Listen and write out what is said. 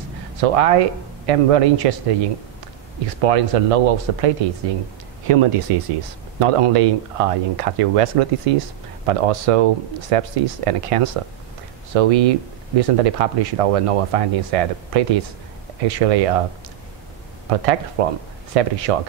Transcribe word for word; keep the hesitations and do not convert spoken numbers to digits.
So I am very interested in exploring the role of the platelets in human diseases, not only uh, in cardiovascular disease, but also sepsis and cancer. So we recently published our novel findings that platelets actually uh, protect from septic shock.